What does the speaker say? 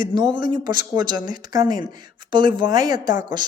Відновленню пошкоджених тканин, впливає також.